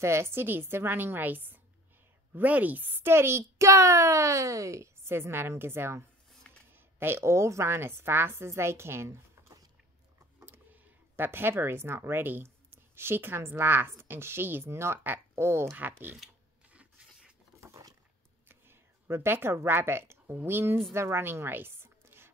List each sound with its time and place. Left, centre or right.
0.0 s a woman's voice: right
5.1 s a woman's voice: right
10.4 s speech: right
16.7 s a sound: centre
18.5 s a sound: right
20.4 s a woman's voice: right